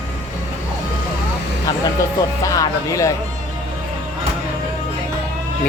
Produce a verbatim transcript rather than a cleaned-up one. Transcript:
ทำกันสดๆสะอาดแบบนี้เลย